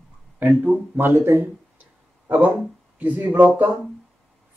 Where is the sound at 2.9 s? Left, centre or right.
Right.